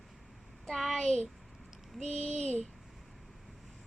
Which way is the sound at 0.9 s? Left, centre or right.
Centre.